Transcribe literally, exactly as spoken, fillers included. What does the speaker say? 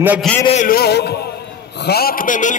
नगीने लोग खाक में मिल।